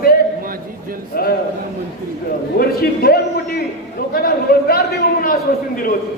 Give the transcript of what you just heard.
माजी जलसंपदा मंत्री. वर्षी 2 कोटी लोकांना रोजगार देऊ म्हणून आश्वासन दिलं होतं.